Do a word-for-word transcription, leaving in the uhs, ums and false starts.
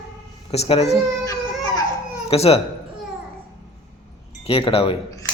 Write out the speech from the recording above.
कसं करायचं? कसं? केकडा होय.